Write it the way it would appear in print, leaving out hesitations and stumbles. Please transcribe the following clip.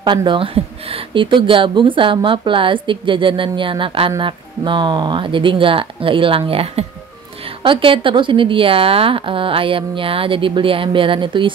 Dong. Itu gabung sama plastik jajanannya anak-anak. No, jadi nggak hilang ya. Oke, terus ini dia ayamnya. Jadi beli emberan itu.